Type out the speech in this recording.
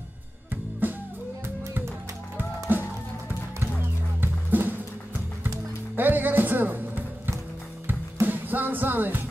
Эрик Голицын, Сан Саныч.